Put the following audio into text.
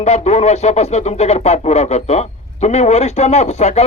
2 वर्षापासून तुमच्याकडे पाठपुरावा करतो. तुम्ही वरिष्ठांना सकाळ.